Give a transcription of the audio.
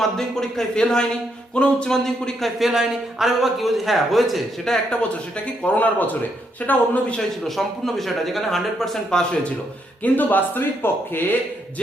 মাধ্যমিক পরীক্ষায় ফেল হয়নি, কোনো উচ্চ মাধ্যমিক পরীক্ষায় ফেল হয়নি। আরে বাবা, কি হয়েছে? হ্যাঁ হয়েছে, সেটা একটা বছর, সেটা কি করোনার বছরে, সেটা অন্য বিষয় ছিল, সম্পূর্ণ বিষয়টা, যেখানে 100% পাস হয়েছিল। কিন্তু বাস্তবিক পক্ষে যে